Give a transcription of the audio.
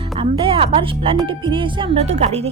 আমরা আবার এসপ্ল্যানেডে ফিরে এসে আমরা তো গাড়ি।